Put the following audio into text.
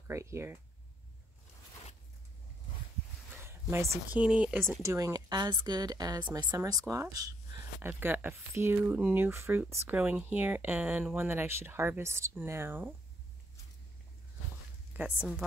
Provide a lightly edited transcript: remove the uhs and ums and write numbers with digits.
Right here. My zucchini isn't doing as good as my summer squash. I've got a few new fruits growing here and one that I should harvest now. Got some